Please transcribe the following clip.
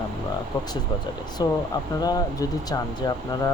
কক্সবাজারে। সো আপনারা যদি চান যে আপনারা